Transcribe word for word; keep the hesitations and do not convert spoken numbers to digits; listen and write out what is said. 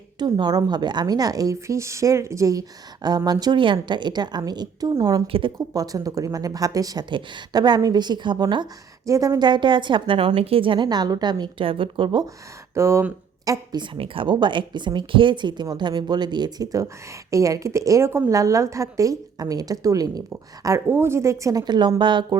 একটু নরম হবে। আমি না এই ফিশের যেই মাঞ্চুরিয়ানটা, এটা আমি একটু নরম খেতে খুব পছন্দ করি, মানে ভাতের সাথে। তবে আমি বেশি খাবো না, যেহেতু আমি ডায়েটে আছি, আপনারা অনেকেই জানেন আলুটা আমি একটু অ্যাভয়েড করব। তো এক পিস আমি খাবো, বা এক পিস আমি খেয়েছি ইতিমধ্যে, আমি বলে দিয়েছি। তো এই আর কি। তো এরকম লাল লাল থাকতেই আমি এটা তুলে নিব। আর ও যে দেখছেন একটা লম্বা করে।